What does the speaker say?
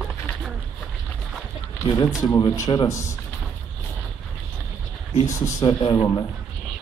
I reci mu večeras: Isuse, evo me.